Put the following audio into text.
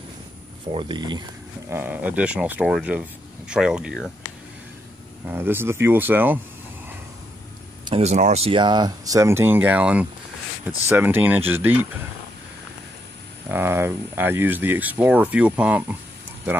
for the additional storage of trail gear. This is the fuel cell. It is an RCI 17 gallon. It's 17 inches deep. I use the Explorer fuel pump that